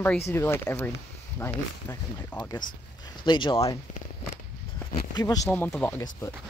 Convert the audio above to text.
I used to do it like every night back in like August, late July. Pretty much the whole month of August, but.